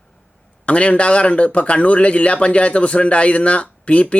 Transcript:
അങ്ങനെ ഉണ്ടാകാറുണ്ട്. ഇപ്പോൾ കണ്ണൂരിലെ ജില്ലാ പഞ്ചായത്ത് പ്രസിഡന്റായിരുന്ന PP.